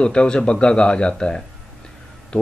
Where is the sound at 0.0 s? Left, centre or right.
Centre.